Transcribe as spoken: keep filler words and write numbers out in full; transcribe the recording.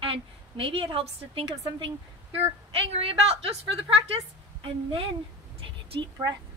And maybe it helps to think of something you're angry about just for the practice, and then take a deep breath.